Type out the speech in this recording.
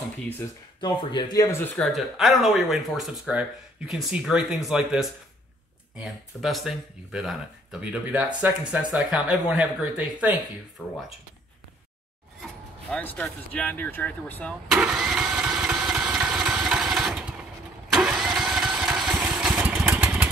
Pieces. Don't forget, if you haven't subscribed yet, I don't know what you're waiting for, subscribe. You can see great things like this. And the best thing, you can bid on it. www.secondcents.com. Everyone have a great day. Thank you for watching. All right, start this John Deere tractor we're selling.